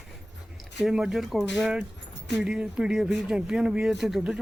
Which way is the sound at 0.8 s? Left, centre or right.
Centre.